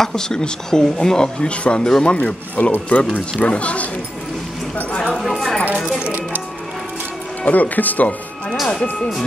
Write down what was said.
Aquascutum's cool. I'm not a huge fan. They remind me of a lot of Burberry, to be honest. I got kid stuff. I know, I just seen.